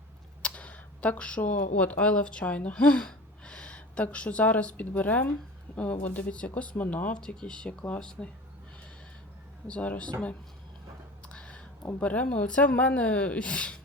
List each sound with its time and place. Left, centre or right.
0.4 s speech: centre
7.2 s speech: centre
9.6 s speech: centre
11.3 s a sound: centre
11.9 s speech: centre